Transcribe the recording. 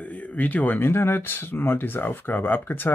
Video im Internet mal diese Aufgabe abgezeichnet.